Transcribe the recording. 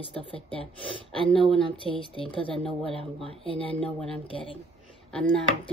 Stuff like that. I know what I'm tasting because I know what I want and I know what I'm getting. I'm not.